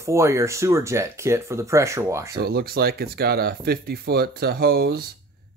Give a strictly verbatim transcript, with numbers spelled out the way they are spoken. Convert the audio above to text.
Foyr sewer jet kit for the pressure washer. So it looks like it's got a fifty foot hose.